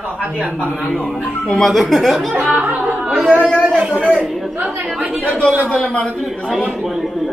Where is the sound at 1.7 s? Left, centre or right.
Centre.